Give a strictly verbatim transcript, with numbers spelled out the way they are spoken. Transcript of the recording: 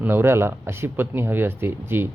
नवऱ्याला अशी पत्नी हवी असते जी.